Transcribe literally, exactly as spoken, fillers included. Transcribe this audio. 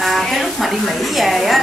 À, cái lúc mà đi Mỹ về á.